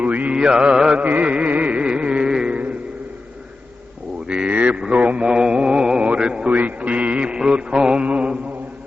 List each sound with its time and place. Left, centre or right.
0.0 s mantra: right
0.9 s music: right
4.4 s mantra: right
6.1 s a sound: centre
6.6 s music: right
7.5 s mantra: centre